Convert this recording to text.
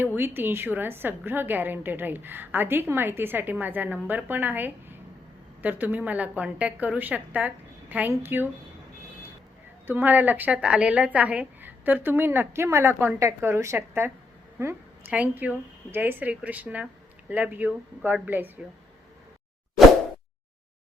With insurance सगळं guaranteed राहील. अधिक माहितीसाठी माझा नंबर पण आहे, तर तुम्ही मला कॉन्टॅक्ट करू शकतात. Thank you. तुम्हाला लक्षात आलेलंच आहे, तर तुम्ही नक्की मला कॉन्टॅक्ट करू शकता. Thank you. Jai Shrikrishna. Love you. God bless you.